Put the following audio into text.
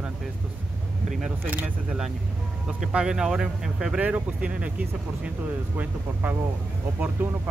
Durante estos primeros 6 meses del año. Los que paguen ahora en febrero, pues tienen el 15% de descuento por pago oportuno.